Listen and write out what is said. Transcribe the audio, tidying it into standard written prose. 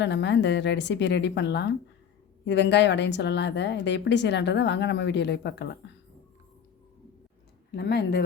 நம்ம இந்த ரெசிபியை ரெடி பண்ணலாம். இது வெங்காய வடைன்னு சொல்லலாம். இதை எப்படி செய்யலான்றதை வாங்க நம்ம வீடியோவில் பார்க்கலாம். நம்ம இந்த